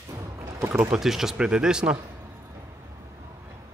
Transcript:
Pokrov platišča spredaj desno.